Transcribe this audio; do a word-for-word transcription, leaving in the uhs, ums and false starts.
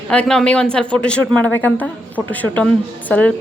ಅದಕ್ಕೆ ನಾವು ಮಮ್ಮಿಗೆ ಒಂದು ಸ್ವಲ್ಪ ಫೋಟೋ ಶೂಟ್ ಮಾಡ್ಬೇಕಂತ ಫೋಟೋ ಶೂಟ್ ಒಂದು ಸ್ವಲ್ಪ.